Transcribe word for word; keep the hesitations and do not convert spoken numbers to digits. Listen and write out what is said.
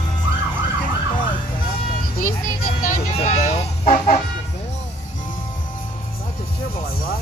Did you see the Thunderbird? Chevelle? That's a Chevrolet, right?